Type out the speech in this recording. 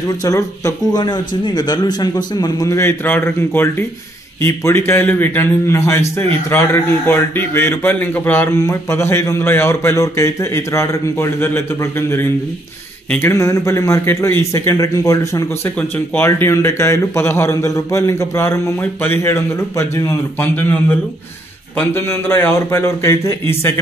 కూడా చాలా తక్కువగానే వచ్చింది. ఇంకా ధరల విషయానికి వస్తే మనం ముందుగా ఈ థర్డ్ రకం క్వాలిటీ ఈ పొడికాయలు వీటన్ని మినహాయిస్తే ఈ థర్డ్ రకం క్వాలిటీ 1000 రూపాయలు ఇంకా ప్రారంభమై 1550 రూపాయల వరకు అయితే ఈ థర్డ్ రకం క్వాలిటీ ధరలు అయితే ప్రకటన జరిగింది. ఇక్కడ మదనపల్లి మార్కెట్లో ఈ సెకండ్ రకం క్వాలిటీ విషయానికి వస్తే కొంచెం క్వాలిటీ ఉండే కాయలు 1600 రూపాయలు ఇంకా ప్రారంభమై 1700, 1800, 1900, 1950 రూపాయల వరకు అయితే ఈ సెకండ్.